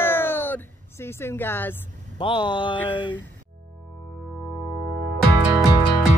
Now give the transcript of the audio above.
See you soon, guys. Bye.